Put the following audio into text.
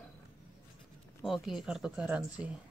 Oke, kartu garansi.